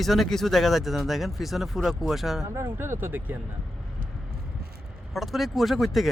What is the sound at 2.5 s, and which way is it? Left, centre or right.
Speech, right.